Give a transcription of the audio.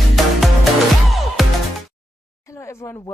Hello everyone.